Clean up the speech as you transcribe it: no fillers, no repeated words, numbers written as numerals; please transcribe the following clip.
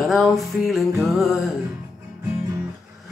And I'm feeling good.